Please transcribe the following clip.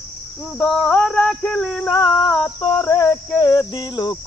রাখলি না তোরে কে দিল।